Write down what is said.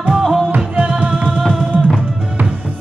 보자.